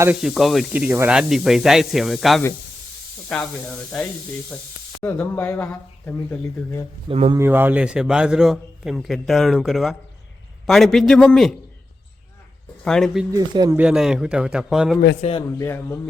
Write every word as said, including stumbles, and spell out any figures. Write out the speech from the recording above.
સારું શું કોમેન્ટ કરી કે મારા હાર્દિકભાઈ જાય છે હવે કામે કામે હવે જાય છે ભાઈ. તો જમવા આવ્યા હા, તમે તો લીધું છે ને મમ્મી વાવલે છે બાજરો, કેમ કે ટરણું કરવા. પાણી પીજું મમ્મી, પાણી પીજું છે ને. બેન અહીંયા હુતા હુતા ફોન રમે છે ને બે મમ્મી.